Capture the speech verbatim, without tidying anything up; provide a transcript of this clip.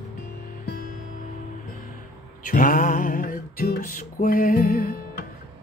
Tried to square.